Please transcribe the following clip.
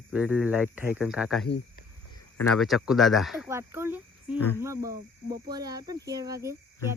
પેલી લાઈટ થાય કન કાકા હી અને હવે ચક્કુ દાદા. એક વાત કહું લે, હું હમણાં બપોરે આવ્યો હતો ને 4 વાગે.